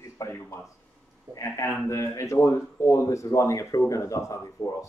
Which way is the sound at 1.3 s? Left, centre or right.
Left.